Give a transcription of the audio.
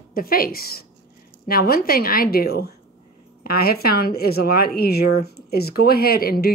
the face. Now, one thing I do, I have found is a lot easier, is go ahead and do